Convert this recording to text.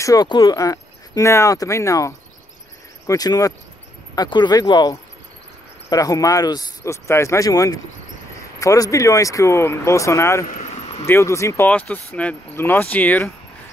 A curva? Não, também não. Continua a curva igual para arrumar os hospitais. Mais de um ano, fora os bilhões que o Bolsonaro deu dos impostos, né, do nosso dinheiro.